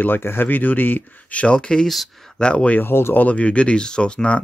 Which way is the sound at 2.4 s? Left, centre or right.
Left.